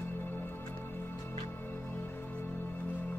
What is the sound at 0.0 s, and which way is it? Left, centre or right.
Music, left.